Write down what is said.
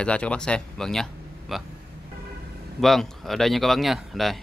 Ra cho các bác xem. Vâng nhá. Vâng. Vâng, ở đây nha các bác nhá. Đây.